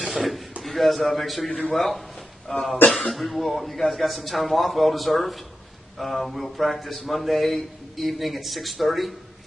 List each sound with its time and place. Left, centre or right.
0.0 s a man's voice: centre
2.5 s speech: left
3.1 s speech: centre